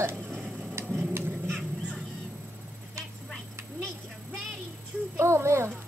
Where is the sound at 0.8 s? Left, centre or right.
Right.